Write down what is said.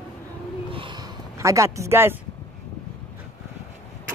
I got this, guys.